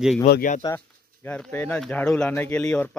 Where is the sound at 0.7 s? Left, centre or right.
Left.